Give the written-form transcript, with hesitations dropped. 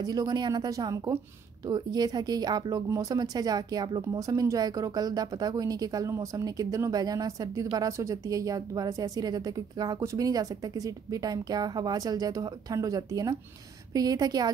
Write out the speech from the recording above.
जी लोगों ने आना था शाम को, तो ये था कि आप लोग मौसम अच्छा जाके आप लोग मौसम इंजॉय करो। कल का पता कोई नहीं कि कल मौसम ने किधर बह जाना, सर्दी दोबारा से हो जाती है या दोबारा से ऐसे ही रह जाता है, क्योंकि कहा कुछ भी नहीं जा सकता, किसी भी टाइम क्या हवा चल जाए तो ठंड हो जाती है ना। फिर यही था कि आज।